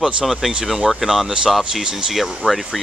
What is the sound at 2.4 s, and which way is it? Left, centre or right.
Speech, right.